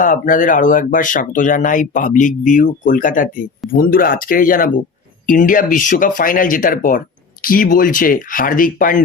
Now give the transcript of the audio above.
আপনাদের আরও একবার স্বাগত জানাই পাবলিক ভিউ কলকাতাতে। বন্ধুরা, আজকে জানাবো ইন্ডিয়া বিশ্বকাপ ফাইনাল জেতার পর কি বলছে হার্দিক পান্ডিয়া।